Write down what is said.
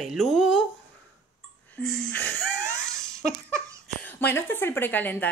Pelú. Bueno, este es el precalentamiento.